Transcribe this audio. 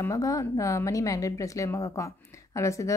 ꯑꯃꯒ, money magnet bracelet ꯑꯃꯒꯀꯣ꯫ ꯑꯗ ꯁꯤꯗ꯫